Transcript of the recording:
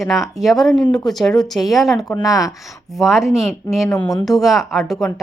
ఎవరు నిన్నుకు చెడు చేయాలనుకున్నా వారిని నేను ముందుగా అడ్డుకుంటా.